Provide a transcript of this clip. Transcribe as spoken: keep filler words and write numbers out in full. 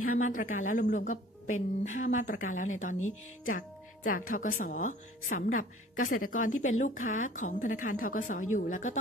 ห้ามาตรการแล้วรวมๆก็เป็นห้ามาตรการแล้วในตอนนี้จากจากธกสสำหรับเกษตรกรที่เป็นลูกค้าของธนาคารธกสอยู่แล้วก็ต้อง